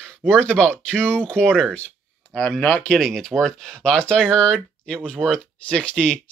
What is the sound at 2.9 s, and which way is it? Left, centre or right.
Speech, centre.